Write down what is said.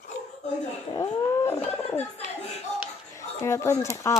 여러분, 제가.